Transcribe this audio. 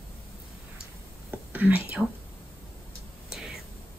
Meglio.